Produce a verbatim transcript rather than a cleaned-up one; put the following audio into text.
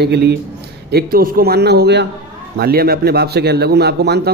के लिए। एक तो उसको मानना हो गया, मान लिया मैं अपने बाप से कहने लगूँ मैं आपको मानता हूँ।